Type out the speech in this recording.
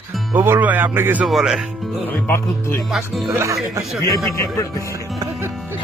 উপল ভাই, আপনি কিছু বলেন। আমি বাকরুদ্ধ হয়ে গেছি ভিআইপি ট্রিটমেন্ট দেখে।